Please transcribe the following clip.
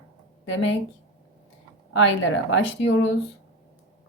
demek. Aylara başlıyoruz.